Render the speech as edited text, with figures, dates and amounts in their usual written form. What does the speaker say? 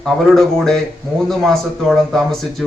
അവളുടെ കൂടെ 3 മാസത്തോളം താമസിച്ചു.